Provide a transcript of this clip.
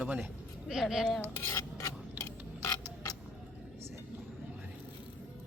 แล้วบ่เนี่ย แล้วแล้ว แซ่บมาเนี่ย